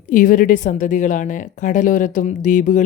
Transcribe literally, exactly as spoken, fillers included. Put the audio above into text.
ഇവരുടെ സന്തതികളാണ് കടലോരത്തും ദ്വീപുകളിലും.